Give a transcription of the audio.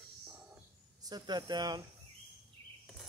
Set that down.